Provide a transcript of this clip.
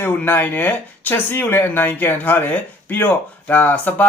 ကိုနိုင်တယ် Chelsea ကိုလည်းအနိုင်ကန်ထားတယ်ပြီးတော့ဒါစပါ